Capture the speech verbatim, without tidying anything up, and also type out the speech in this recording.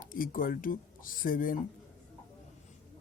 equal to seven.